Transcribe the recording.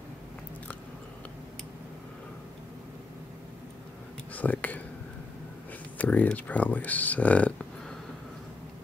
It's like 3 is probably set.